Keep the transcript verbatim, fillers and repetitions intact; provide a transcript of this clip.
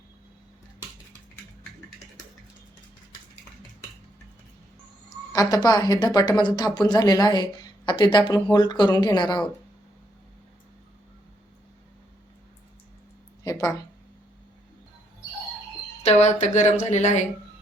आता पहा, हे धपाटं माझं थापून झालेलं आहे. आता इथं आपण होल्ड करून घेणार आहोत. हे पहा, तवा आता गरम झालेला आहे.